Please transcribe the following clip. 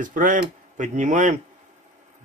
Исправим, поднимаем.